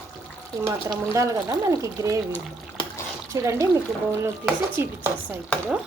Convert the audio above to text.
ఈ మాత్రం ఉండాలి కదా మనకి గ్రేవీ. చూడండి, మీకు బౌల్లో తీసి చూపించేస్తా ఇప్పుడు.